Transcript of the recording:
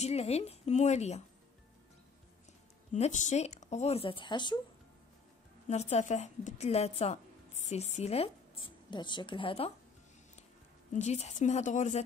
العين الموالية نفس الشيء، غرزة حشو، نرتفع بثلاثة سلسلات بهذا الشكل هذا، نجي تحت من هاد غرزة.